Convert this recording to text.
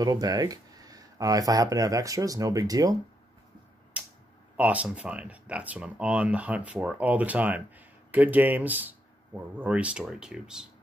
Little bag. If I happen to have extras, no big deal. Awesome find. That's what I'm on the hunt for all the time. Good games or Rory's StoryCubes.